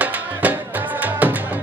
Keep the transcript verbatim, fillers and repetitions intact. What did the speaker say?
(no speech)